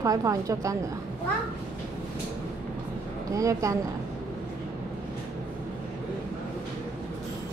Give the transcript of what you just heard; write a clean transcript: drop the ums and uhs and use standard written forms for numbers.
跑一跑你就干了。等下就干了。